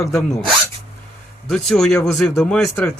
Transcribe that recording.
Давно. До цього я возив до майстра.